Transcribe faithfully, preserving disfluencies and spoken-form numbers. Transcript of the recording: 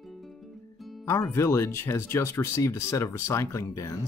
Our village has just received a set of recycling bins.